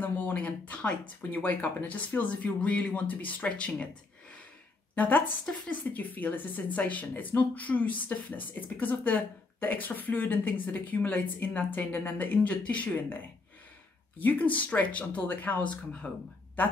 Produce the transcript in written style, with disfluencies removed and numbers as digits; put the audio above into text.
The morning and tight when you wake up, and it just feels as if you really want to be stretching it. Now that stiffness that you feel is a sensation. It's not true stiffness. It's because of the extra fluid and things that accumulates in that tendon and the injured tissue in there. You can stretch until the cows come home. That